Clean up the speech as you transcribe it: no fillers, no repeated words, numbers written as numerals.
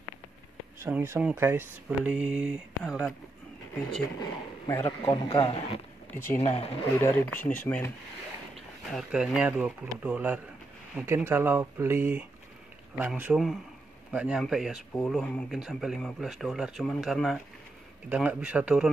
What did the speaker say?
Iseng-iseng guys beli alat pijit merek Konka di Cina, beli dari bisnismen, harganya 20 dolar. Mungkin kalau beli langsung nggak nyampe ya 10, mungkin sampai 15 dolar. Cuman karena kita nggak bisa turun.